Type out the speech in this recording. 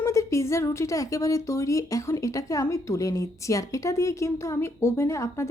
আমাদের পিৎজার রুটিটা একেবারে তৈরি। এখন এটাকে আমি তুলে নিচ্ছি। আর এটা দিয়ে কিন্তু আমি ওভেনে আপনাদের